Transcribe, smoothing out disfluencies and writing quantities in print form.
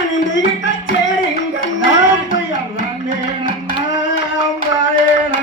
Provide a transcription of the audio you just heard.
கிட்ட சேருங்க.